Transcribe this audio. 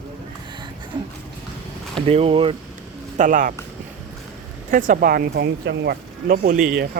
เดี๋ยว ตลาด เทศบาลของจังหวัดลพบุรีครับ